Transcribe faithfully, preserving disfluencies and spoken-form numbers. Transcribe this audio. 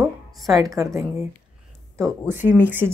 Side कर देंगे। तो उसी मिक्सी।